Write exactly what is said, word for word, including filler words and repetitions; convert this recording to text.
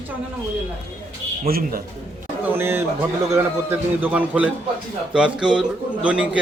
চন্দনা মজুমদার। মজুমদার। তো উনি ভদ্রলোক এখানে প্রত্যেকদিনই দোকান খোলে, তো আজকেও দৈনিক।